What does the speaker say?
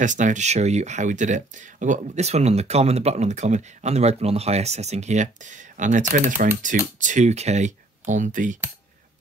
Test now to show you how we did it. I've got this one on the common, the black one on the common, and the red one on the highest setting here. I'm going to turn this round to 2K on the